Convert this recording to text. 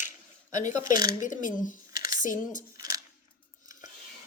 อันนี้ก็เป็นวิตามิน zinc.